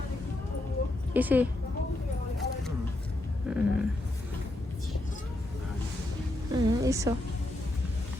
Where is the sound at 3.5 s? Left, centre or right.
Centre.